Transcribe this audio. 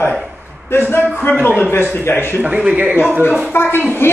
There's no criminal investigation. I think we're getting You're fucking